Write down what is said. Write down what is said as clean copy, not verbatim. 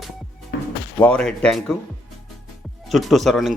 Over head tank, చుట్టూ surrounding.